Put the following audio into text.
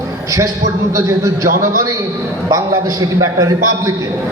শেষ পর্যন্ত যেহেতু জনগণই বাংলাদেশে কিংবা একটা রিপাবলিকে।